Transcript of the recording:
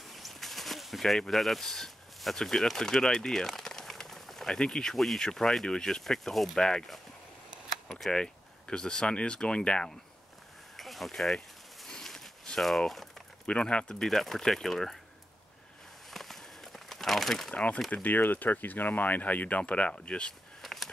Okay, but that's a good idea. I think what you should probably do is just pick the whole bag up, okay? Because the sun is going down. Okay. So we don't have to be that particular. I don't think the deer or the turkey's going to mind how you dump it out. Just